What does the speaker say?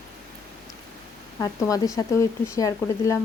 আর তোমাদের সাথেও একটু শেয়ার করে দিলাম।